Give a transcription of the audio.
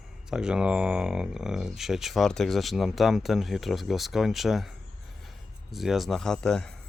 Także no, dzisiaj czwartek, zaczynam tamten, jutro go skończę. Zjazd na chatę.